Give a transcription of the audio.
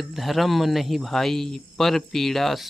धर्म नहीं भाई, पर पीड़ा।